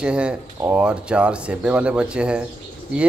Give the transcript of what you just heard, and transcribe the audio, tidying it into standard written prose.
हैं और 4 सेबे वाले बच्चे हैं। ये।